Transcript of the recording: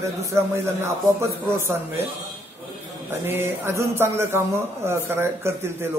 दुसऱ्या महिलांना आपोआपच प्रोत्साहन मिळेल आणि अजून चांगलं कामं करतील ते लोक.